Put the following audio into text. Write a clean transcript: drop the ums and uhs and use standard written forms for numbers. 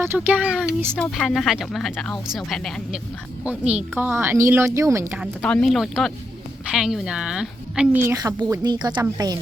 ทุกอย่างมี snow pants นะคะ เดี๋ยวมาหาจะเอา snow pants ไปอันหนึ่งค่ะ พวกนี้ก็อันนี้ลดอยู่เหมือนกัน แต่ตอนไม่ลดก็แพงอยู่นะ อันนี้นะคะบูทนี่ก็จำเป็น